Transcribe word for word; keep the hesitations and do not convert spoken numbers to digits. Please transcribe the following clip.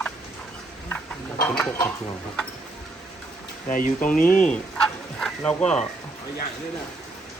ฝนตกครับพี่น้องครับ แต่อยู่ตรงนี้เราก็ เอาใหญ่เลยนะ